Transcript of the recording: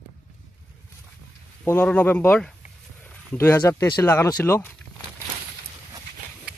15 November 2023-এ লাগানো ছিল।